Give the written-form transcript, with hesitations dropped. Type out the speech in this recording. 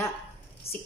Si.